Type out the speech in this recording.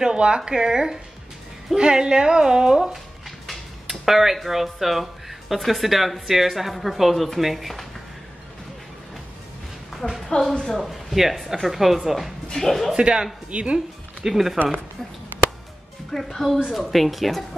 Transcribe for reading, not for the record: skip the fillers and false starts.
Walker. Hello. All right, girls, so let's go sit down at the stairs. I have a proposal to make. Proposal. Yes, a proposal. Sit down. Eden, give me the phone. Okay. Proposal. Thank you.